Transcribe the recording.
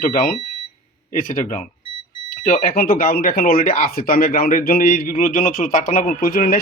Ground, এই সেটা ground. তো এখন তো গ্রাউন্ড এখন অলরেডি আছে, তো আমি গ্রাউন্ডের জন্য এইগুলোর জন্য তার টানার কোনো প্রয়োজন নেই।